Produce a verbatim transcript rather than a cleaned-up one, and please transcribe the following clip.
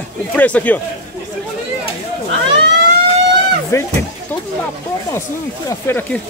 O preço aqui, ó. Vende tudo na promoção aqui, a feira aqui.